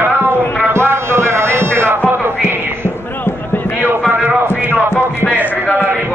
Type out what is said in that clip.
Sarà un traguardo veramente da photo finish. Io parlerò fino a pochi metri dall'arrivo.